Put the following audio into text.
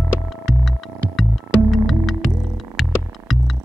(no speech)